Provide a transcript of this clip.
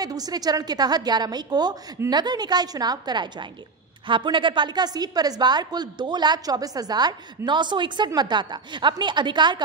दूसरे चरण के तहत 11 मई को नगर निकाय चुनाव कराए जाएंगे। हापुड़ नगर पालिका सीट पर इस बार कुल 2,24,961 मतदाता अपने अधिकार का